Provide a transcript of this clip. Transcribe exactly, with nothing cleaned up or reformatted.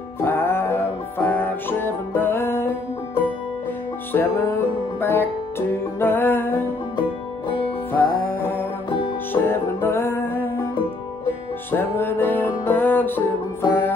Five, five, seven, nine, seven back to nine, five, seven, nine, seven and nine, seven, five.